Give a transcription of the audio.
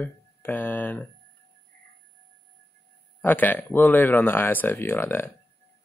Pan. Okay, we'll leave it on the ISO view like that.